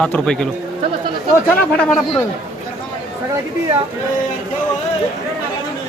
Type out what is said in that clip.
7 रुपये किलो. हो, चला फटाफटा पुढं. सगळ्या किती या?